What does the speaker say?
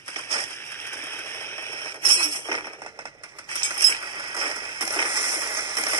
(no speech)